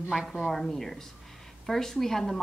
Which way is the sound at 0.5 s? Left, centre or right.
Centre.